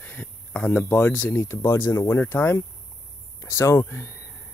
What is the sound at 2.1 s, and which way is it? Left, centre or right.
Speech, left.